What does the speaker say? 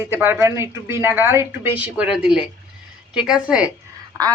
দিতে পারবেন, একটু ভিনেগার একটু বেশি করে দিলে, ঠিক আছে। আর